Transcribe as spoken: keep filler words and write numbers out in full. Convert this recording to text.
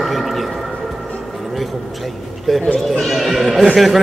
Piñero. El hombre dijo, pues ahí, es que desconecté. Es que desconecté.